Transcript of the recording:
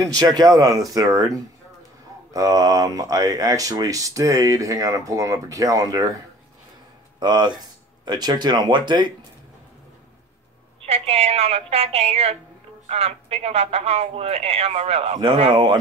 Didn't check out on the 3rd. I actually stayed. Hang on, I'm pulling up a calendar. I checked in on what date? Check in on the 2nd. You're speaking about the Homewood in Amarillo. No.